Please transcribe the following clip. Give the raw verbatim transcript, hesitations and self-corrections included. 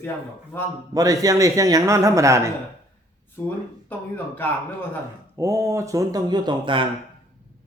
เสี่ยงดอกนอน บ่ได้เสี่ยงเลขเสี่ยงหยังนอนธรรมดานี่ เออศูนย์ต้องอยู่ตรงกลางด้วยว่าซั่น โอ้ศูนย์ต้องอยู่ตรงกลาง